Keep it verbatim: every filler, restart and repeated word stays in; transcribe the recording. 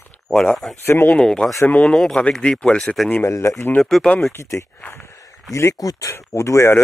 Voilà, c'est mon ombre, hein, c'est mon ombre avec des poils, cet animal-là. Il ne peut pas me quitter. Il écoute au doigt à l'œil.